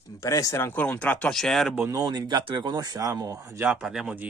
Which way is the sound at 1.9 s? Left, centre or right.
Right.